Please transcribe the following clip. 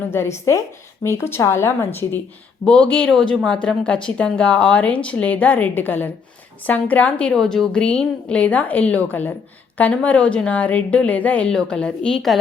ధరిస్తే మీకు చాలా మంచిది. భోగి రోజు మాత్రం ఖచ్చితంగా ఆరెంజ్ లేదా రెడ్ కలర్, సంక్రాంతి రోజు గ్రీన్ లేదా ఎల్లో కలర్, కనుమ రోజున రెడ్ లేదా ఎల్లో కలర్. ఈ కలర్.